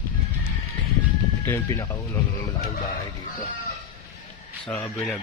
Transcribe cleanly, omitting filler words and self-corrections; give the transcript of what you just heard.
Ito yung pinakaunang malaking bahay dito sa Buena.